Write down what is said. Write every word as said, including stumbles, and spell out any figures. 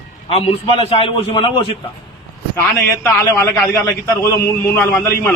ఆ మున్సిపల్ సాయిలు పోసిమన్నా పోసిస్తా. కానీ ఎత్తా వాళ్ళ వాళ్ళకి అధికారులకి ఇస్తా. రోజు మూడు మూడు నాలుగు వందలు ఇమ్మను.